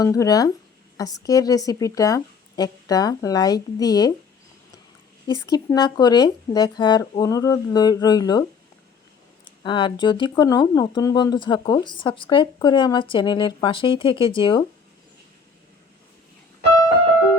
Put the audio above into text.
বন্ধুরা, আজকের রেসিপিটা একটা লাইক দিয়ে স্কিপ না করে দেখার অনুরোধ রইল। আর যদি কোনো নতুন বন্ধু থাকো, সাবস্ক্রাইব করে আমার চ্যানেলের পাশেই থেকে যেও।